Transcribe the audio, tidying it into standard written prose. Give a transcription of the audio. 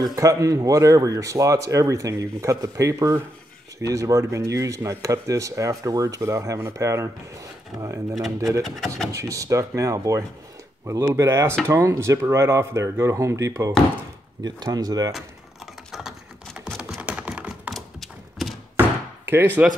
You're cutting whatever, your slots, everything. You can cut the paper. So these have already been used, and I cut this afterwards without having a pattern, and then undid it. So she's stuck now, boy. With a little bit of acetone, zip it right off there. Go to Home Depot and get tons of that. Okay, so that's